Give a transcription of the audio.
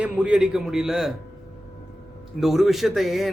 முறியடிக்க முடியல, இந்த ஒரு விஷயத்தை ஏன்?